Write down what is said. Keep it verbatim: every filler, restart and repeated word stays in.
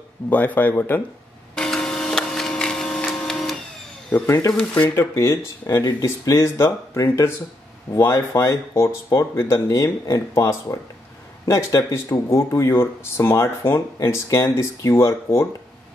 Wi-Fi button. Your printer will print a page and it displays the printer's Wi-Fi hotspot with the name and password. Next step is to go to your smartphone and scan this Q R code.